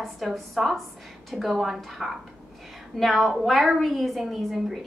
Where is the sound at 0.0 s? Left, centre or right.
Centre.